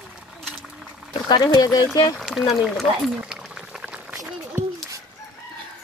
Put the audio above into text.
তরকারি হয়ে গেছে, নামিয়ে নেবো।